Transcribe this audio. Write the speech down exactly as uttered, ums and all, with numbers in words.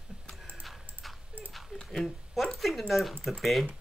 And one thing to note with the bed.